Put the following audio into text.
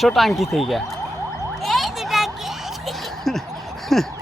টাঙ্কি থেকে। এই যে টাঙ্কি।